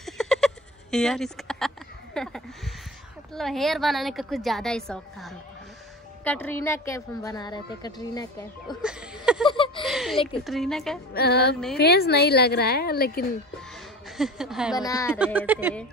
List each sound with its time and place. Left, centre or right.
0.0 s a sound: centre
0.9 s a woman's voice: centre
2.1 s a sound: centre
3.3 s a woman's voice: centre
8.8 s a sound: centre
10.1 s a woman's voice: centre
10.4 s a woman's voice: centre
11.1 s a woman's voice: left
14.0 s speech: centre
14.8 s a woman's voice: centre
15.1 s a woman's voice: centre